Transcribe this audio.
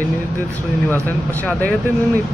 വിനീത് ശ്രീനിവാസൻ. പക്ഷെ അദ്ദേഹത്തിൽ നിന്ന്.